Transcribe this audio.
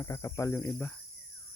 Nakakapal yung iba.